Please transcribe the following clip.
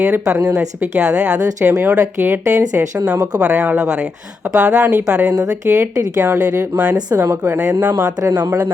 കയറി പറഞ്ഞ് നശിപ്പിക്കാതെ അത് ക്ഷമയോടെ കേട്ടതിന് ശേഷം നമുക്ക് പറയാനുള്ളത് പറയാം. അപ്പോൾ അതാണ് ഈ പറയുന്നത്, കേട്ടിരിക്കാനുള്ളൊരു മനസ്സ് നമുക്ക് വേണം. എന്നാൽ മാത്രമേ നമ്മൾ.